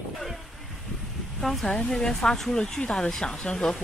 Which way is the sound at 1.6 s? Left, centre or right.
Centre.